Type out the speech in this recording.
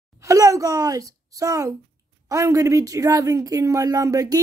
Hello guys, so I'm going to be driving in my Lamborghini.